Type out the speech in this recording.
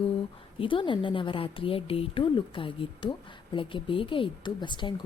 ಇದು ನನ್ನ ನವರಾತ್ರಿಯ ಡೇ 2 ಲುಕ್ ಆಗಿತ್ತು. ಬೆಳಗ್ಗೆ ಬೇಗ ಎದ್ದು ಬಸ್ ಸ್ಟ್ಯಾಂಡ್ಗೆ.